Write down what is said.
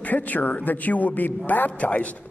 Picture that you will be baptized.